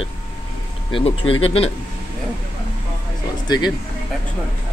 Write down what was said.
It looks really good, doesn't it? Yeah. So let's dig in. Excellent.